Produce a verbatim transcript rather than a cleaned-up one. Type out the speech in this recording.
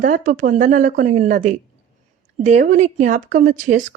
ఓదార్పు పొందనలకొనియున్నది. దేవుని జ్ఞాపకము చేసుకు.